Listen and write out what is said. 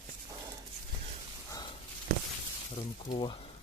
Ранкова.